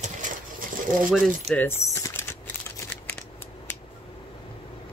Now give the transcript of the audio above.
Or what is this?